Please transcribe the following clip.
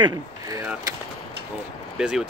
Yeah. Well, busy with